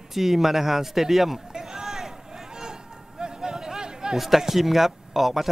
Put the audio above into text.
ที่มานาฮานสเตเดียม มุสตาคิมครับออกมา